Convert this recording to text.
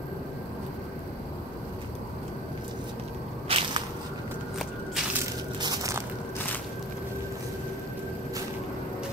(no speech)